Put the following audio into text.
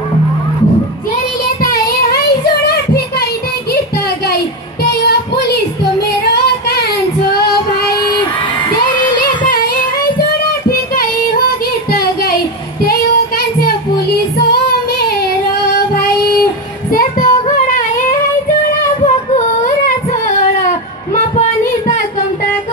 चेरीले त ए है जोडा ठिकै दे गीत गाई, त्यही हो पुलिस त मेरो कान्छो भाइ। चेरीले त ए है जोडा ठिकै हो गीत गाई, त्यही हो कान्छो पुलिस हो मेरो भाइ। सेतो घोडा ए है जोडा भकुरा छोडा, म पनि त कम्ताको।